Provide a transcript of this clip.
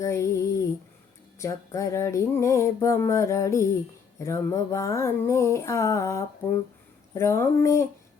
ગઈ. ચકરડીને ભમરડી રમવાને આપું, રમે.